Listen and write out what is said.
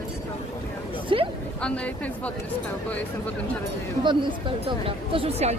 Z czym? To jest wodny spell, bo jestem wodnym czarodziejem. Wodny spell, dobra. To rzuć.